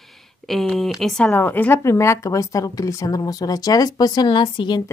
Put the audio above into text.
Esa es la primera que voy a estar utilizando, hermosuras. Ya después en la siguiente.